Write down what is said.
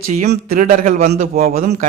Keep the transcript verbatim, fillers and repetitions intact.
திருடர்கள் வந்து போவதும்.